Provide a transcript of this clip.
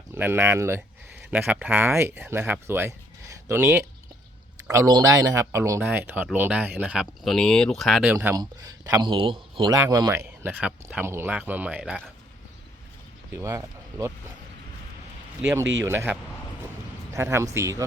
นานๆเลย นะครับ ท้ายนะครับสวย ตัวนี้ เอาลงได้นะครับ เอาลงได้ถอดลงได้นะครับ ตัวนี้ลูกค้าเดิมทำหูลากมาใหม่นะครับทำหูลากมาใหม่ละ ถือว่ารถ เลี่ยมดีอยู่นะครับ ถ้าทำสีก็